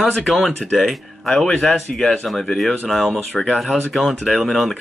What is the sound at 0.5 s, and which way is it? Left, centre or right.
Speech, centre.